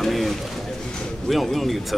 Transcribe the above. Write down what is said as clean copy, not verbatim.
I mean, we don't need to.